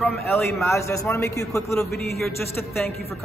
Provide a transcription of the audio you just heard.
From LA Mazda, I just want to make you a quick little video here just to thank you for